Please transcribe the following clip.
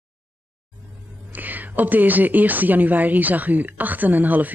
Op deze 1 januari zag u 8,5.